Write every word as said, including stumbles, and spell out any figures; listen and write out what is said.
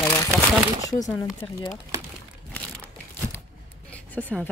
Il y a encore plein d'autres choses à l'intérieur. Ça, c'est un